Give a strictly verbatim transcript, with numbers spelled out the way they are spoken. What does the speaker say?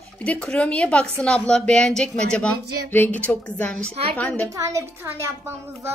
Bir de Kuromi'ye baksın abla. Beğenecek mi acaba? Anneciğim. Rengi çok güzelmiş. Efendim? Her gün bir tane bir tane yapmamız lazım.